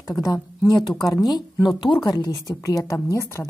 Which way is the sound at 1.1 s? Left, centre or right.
Left.